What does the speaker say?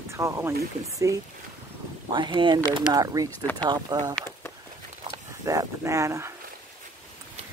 Tall, and you can see my hand does not reach the top of that banana.